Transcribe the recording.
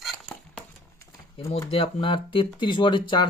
এর মধ্যে আপনার 33 ওয়াটের চার্জার।